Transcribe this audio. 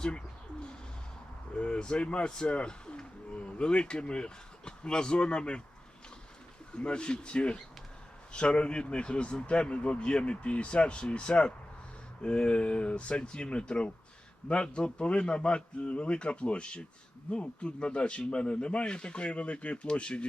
Займатися великими вазонами, значить, шаровидних хризантемів в об'ємі 50-60 сантиметрів. Повинна мати велика площадь. Ну, тут на дачі в мене немає такої великої площаді.